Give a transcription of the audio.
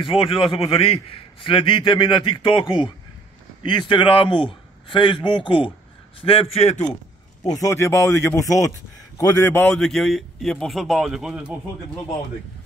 Zvočil, da vas opozori, sledite mi na TikToku, Instagramu, Facebooku, Snapchatu, povsod je Bavdek, je povsod. Kadar je Bavdek, je povsod Bavdek, kadar je povsod, je povsod Bavdek.